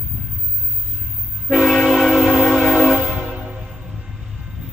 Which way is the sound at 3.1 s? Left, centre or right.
Right.